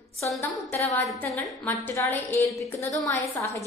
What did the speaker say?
സ്വന്തം ഉത്തരവാദിത്തങ്ങൾ മറ്റൊരാളെ ഏൽപ്പിക്കുന്നതുമായ സാഹചര്യം.